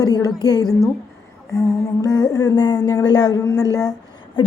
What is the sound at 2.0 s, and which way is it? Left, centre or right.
A woman's voice, centre.